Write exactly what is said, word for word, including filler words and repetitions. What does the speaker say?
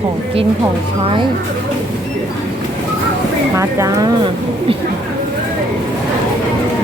ของกินของใช้ มาจ้า